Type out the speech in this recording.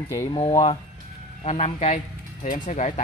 Chị mua 5 cây thì em sẽ gửi tặng.